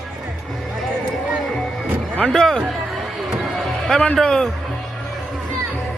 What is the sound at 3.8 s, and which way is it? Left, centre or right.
Speech, centre.